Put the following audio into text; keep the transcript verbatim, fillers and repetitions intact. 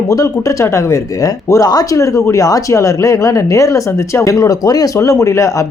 முதல் குற்றச்சாட்டாகவே இருக்கு. ஒரு ஆட்சியில் இருக்கக்கூடிய ஆட்சியாளர்களை எங்களால் நேர்ல சந்திச்சு எங்களோட குறைய சொல்ல முடியல.